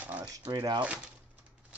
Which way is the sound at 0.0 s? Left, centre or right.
Right.